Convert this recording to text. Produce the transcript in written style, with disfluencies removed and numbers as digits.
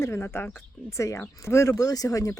Так, це я. Ви робили сьогодні.